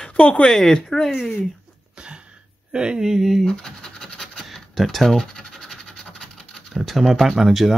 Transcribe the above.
4 quid! Hooray! Hooray! Don't tell my bank manager that.